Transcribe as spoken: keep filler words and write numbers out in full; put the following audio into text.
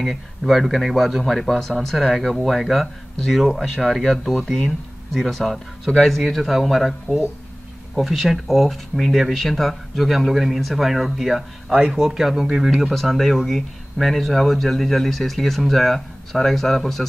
Divide करने के बाद जो हमारे पास आंसर आएगा वो आएगा ज़ीरो अशारिया दो तीन ज़ीरो सात। सो गाइज ये जो था वो हमारा को coefficient of mean deviation था जो कि हम लोगों ने मीन से फाइंड आउट किया। I hope कि आप लोगों की वीडियो पसंद आई होगी। मैंने जो है वो जल्दी जल्दी से इसलिए समझाया सारा का सारा प्रोसेस।